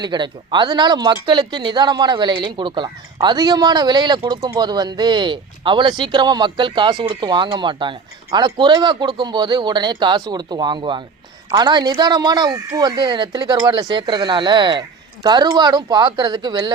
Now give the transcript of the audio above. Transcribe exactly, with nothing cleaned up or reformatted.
கிடைக்கும். அதனால மக்களுக்கு நிதானமான விலையிலையும் கொடுக்கலாம். அதிகமான விலையில் கொடுக்கும்போது வந்து அவ்வளோ சீக்கிரமாக மக்கள் காசு கொடுத்து வாங்க மாட்டாங்க. ஆனால் குறைவாக கொடுக்கும்போது உடனே காசு கொடுத்து வாங்குவாங்க. ஆனால் நிதானமான உப்பு வந்து நெத்திலி கருவாடில் சேர்க்கறதுனால கருவாடும் பார்க்குறதுக்கு வெள்ளை.